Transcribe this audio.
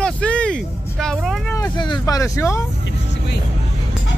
Sí, cabrón, se despareció. ¿Quién es ese güey?